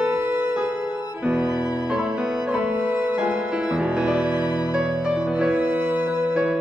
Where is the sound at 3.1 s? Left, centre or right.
Centre.